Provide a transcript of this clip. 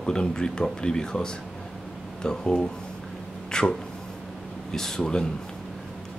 Couldn't breathe properly because the whole throat is swollen.